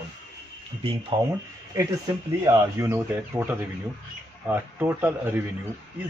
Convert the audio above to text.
Being found? It is simply you know that total revenue is